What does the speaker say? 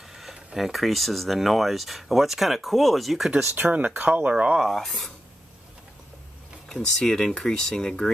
It increases the noise. And what's kind of cool is you could just turn the color off. You can see it increasing the green.